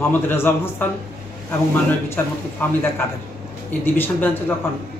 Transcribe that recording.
মোহাম্মদ রেজাউল হাসান এবং মাননীয় বিচারপতি ফাহমিদা কাদের এই ডিভিশন বেঞ্চে যখন